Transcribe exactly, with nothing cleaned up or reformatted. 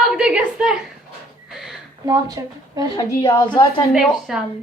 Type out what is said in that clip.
Bir de göster. Ne yapacak? Ver. Hadi ya, zaten Siz de yok. İfşa.